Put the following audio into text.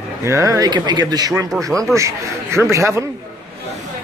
Ja, ik heb de Shrimpers Heaven.